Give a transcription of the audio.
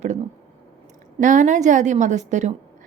നാനാജാതി മതസ്ഥരും.